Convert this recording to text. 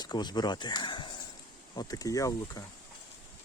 Збирати. От такі яблука.